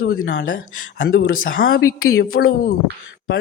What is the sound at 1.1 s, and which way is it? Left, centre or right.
A woman's voice, left.